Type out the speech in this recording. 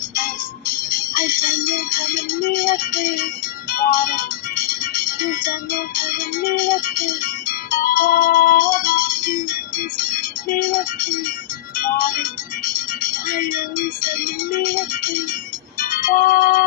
I don't know how to mirror clean water. You don't know how to mirror clean water. Please, mirror clean water. I always said the mirror clean water.